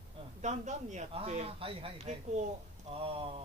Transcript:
だんだんにやって、でこう。